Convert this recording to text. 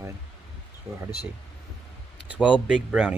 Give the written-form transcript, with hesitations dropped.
It's really hard to see. 12 big brownies.